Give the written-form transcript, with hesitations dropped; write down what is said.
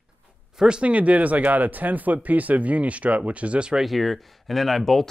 First thing I did is I got a 10-foot piece of Unistrut, which is this right here, and then I